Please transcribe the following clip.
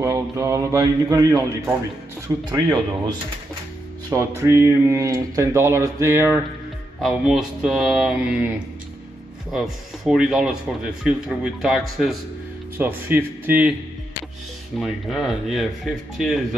$12, but you're gonna need only probably 2-3 of those. So $10 there, almost $40 for the filter with taxes. So 50, my God, yeah, 50 is.